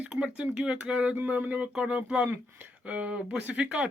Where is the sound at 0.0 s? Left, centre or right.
Centre.